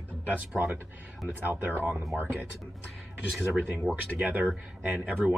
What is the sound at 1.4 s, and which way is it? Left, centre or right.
Speech, right.